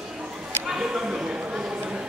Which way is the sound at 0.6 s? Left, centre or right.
Centre.